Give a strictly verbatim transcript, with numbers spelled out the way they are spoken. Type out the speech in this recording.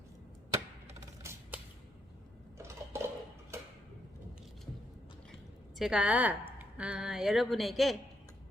제가 아, 여러분에게.